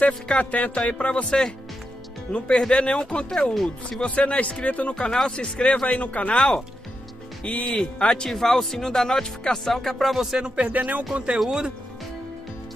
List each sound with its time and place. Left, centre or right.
0.0 s speech: left
3.5 s speech: centre
4.0 s speech: left
4.9 s speech: centre; by 6.3 s left
6.3 s speech: centre
7.6 s speech: centre
10.1 s speech: centre
10.5 s speech: right
11.3 s speech: centre